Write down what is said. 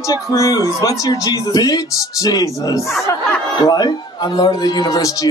Cruz, what's your Jesus? Beach Jesus, right? I'm Lord of the Universe Jesus.